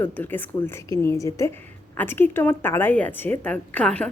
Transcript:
রোদ্দুরকে school থেকে নিয়ে যেতে। আজকে একটু আমার তাড়াই আছে, তার কারণ।